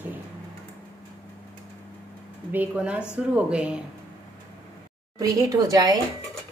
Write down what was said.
Bake होना शुरू हो गए हैं। प्रीहीट हो जाए।